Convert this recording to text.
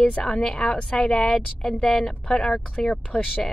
On the outside edge and then put our clear push in.